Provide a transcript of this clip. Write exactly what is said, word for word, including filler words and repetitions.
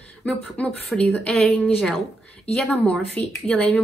O meu, o meu preferido é em gel e é da Morphe e ele é mesmo.